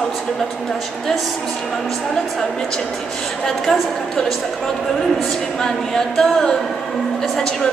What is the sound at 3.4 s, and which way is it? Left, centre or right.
Speech, centre.